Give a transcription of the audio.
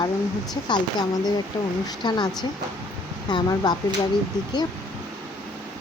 কারণ হচ্ছে কালকে আমাদের একটা অনুষ্ঠান আছে, হ্যাঁ, আমার বাপের বাড়ির দিকে।